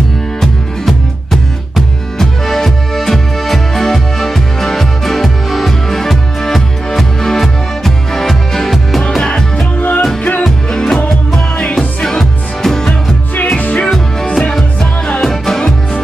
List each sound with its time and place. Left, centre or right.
0.4 s music: centre
9.2 s music: centre
9.8 s music: left
10.4 s music: centre
12.0 s music: centre
13.6 s music: left
14.3 s music: centre